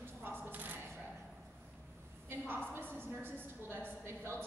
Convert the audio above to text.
To Hospice Niagara. In hospice, his nurses told us they felt